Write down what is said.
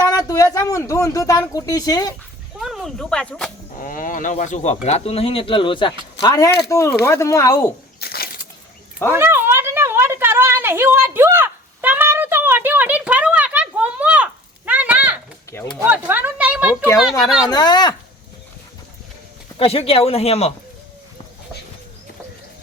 તાના તું એ ચમ ઊંધું ઊંધું તાન કૂટી છે? કોણ મૂંઢું પાછું? ઓ, પાછું હોભળાતું નહીં ને એટલે લોચા. હાર હેડ, તું રોજ હું આવું. હા. કોને ઓઢ ને ઓઢ કરો, આ નહીં ઓઢ્યું તમારું તો ઓઢી ઓઢીને ફરું આખા ગોમમાં. ના ના. કેવું મારે? ઓઢવાનું જ નહીં મનતું. હું કેવું મારે આના કશું કેવું નહીં એમાં.